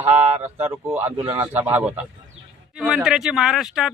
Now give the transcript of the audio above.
हा रस्ता रोको आंदोलनाचा भाग होता. मंत्र्याची महाराष्ट्रात.